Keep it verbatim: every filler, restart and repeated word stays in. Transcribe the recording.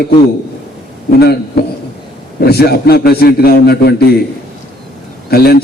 వరకు ఉన్న ప్రెసి- అప్నా ప్రెసిడెంట్గా ఉన్నటువంటి కళ్యాణ్.